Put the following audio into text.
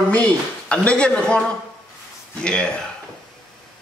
Me, a nigga in the corner. Yeah.